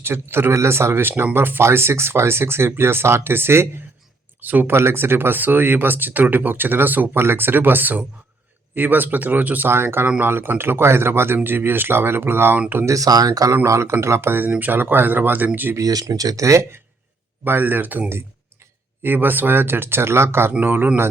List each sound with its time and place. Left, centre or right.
0.0 s speech: right
4.4 s speech: right
12.5 s speech: right
12.8 s speech: right
13.7 s speech: right
15.8 s speech: right
17.4 s speech: right
19.0 s speech: right
20.5 s speech: right